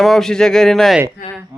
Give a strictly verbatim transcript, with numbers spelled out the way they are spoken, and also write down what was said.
मावशीच्या घरी नाही. हा.